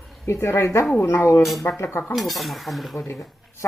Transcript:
ಈ ಥರ ಇದ್ದಾಗ ನಾವು ಬಟ್ಲಕ್ಕೆ ಹಾಕೊಂಡು ಊಟ ಮಾಡ್ಕೊಂಬಿಡ್ಬೋದು ಈಗ.